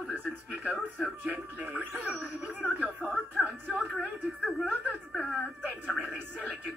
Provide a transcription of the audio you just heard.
And speak oh so gently. It's not your fault, Trunks. You're great. It's the world that's bad. Things are really silly.